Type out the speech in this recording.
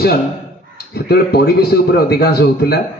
ସେତେବେଳେ ପରିବେଶ ଉପରେ ଅଧିକାଂଶ ହେଉଥିଲା।